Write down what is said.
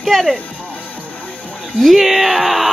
Get it! Yeah!